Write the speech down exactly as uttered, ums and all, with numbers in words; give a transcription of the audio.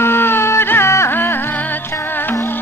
राता।